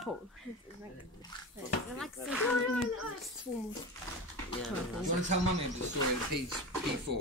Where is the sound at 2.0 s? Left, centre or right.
Centre.